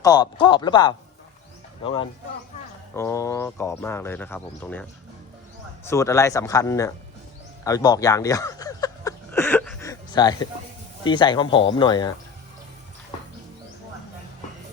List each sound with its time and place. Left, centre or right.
0.0 s speech: centre
5.9 s speech: centre
7.6 s a sound: centre
11.0 s speech: centre